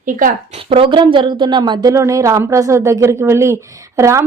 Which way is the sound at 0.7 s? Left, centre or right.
Right.